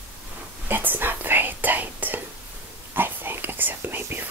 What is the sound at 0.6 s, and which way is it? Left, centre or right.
Whispering, right.